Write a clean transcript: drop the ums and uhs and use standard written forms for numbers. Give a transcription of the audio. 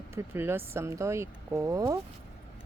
애플 블러썸도 있고.